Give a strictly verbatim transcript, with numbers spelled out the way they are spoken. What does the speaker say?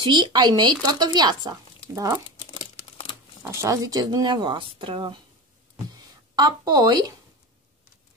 Fi ai mei toată viața, da? Așa ziceți dumneavoastră. Apoi,